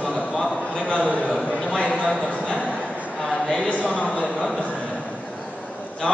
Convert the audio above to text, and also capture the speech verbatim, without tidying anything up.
குறைபாடு கொஞ்சமாக இருந்தாலும் பிரச்சனை, டைஜஸ்ட் ஆனவங்க இருந்தாலும் பிரச்சனை இல்லை.